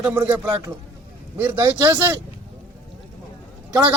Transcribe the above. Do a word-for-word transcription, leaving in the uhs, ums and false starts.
మునిగే ప్లాట్లు. మీరు దయచేసి ఇక్కడ.